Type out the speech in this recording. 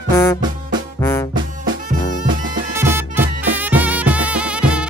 (no speech)